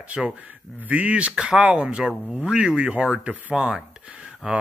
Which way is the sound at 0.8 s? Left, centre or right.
Right.